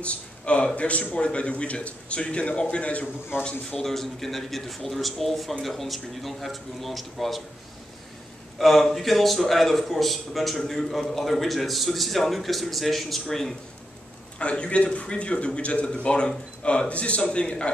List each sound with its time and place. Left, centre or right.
0.0 s a man's voice: left
3.8 s speech: centre
8.5 s speech: centre
14.4 s speech: left